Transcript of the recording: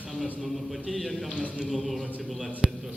Саме основна подія, яка в нас в минулому році була, це те,